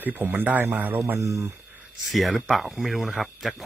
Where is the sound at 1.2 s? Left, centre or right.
Right.